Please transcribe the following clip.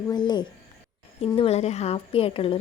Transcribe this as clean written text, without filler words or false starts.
അല്ലേ? ഇന്ന് വളരെ ഹാപ്പി ആയിട്ടുള്ളൊരു.